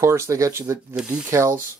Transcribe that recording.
Of course, they get you the decals.